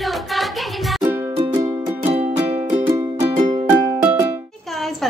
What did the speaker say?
Guys,